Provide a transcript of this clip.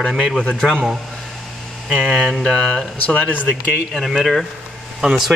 I made with a Dremel, and so that is the gate and emitter on the switch.